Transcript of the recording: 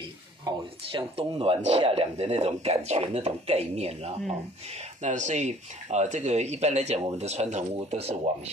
哦，像冬暖夏凉的那种感觉，那种概念啦，哦。那所以啊，这个一般来讲，我们的传统屋都是往。